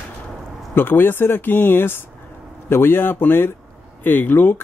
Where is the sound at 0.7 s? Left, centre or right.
Left.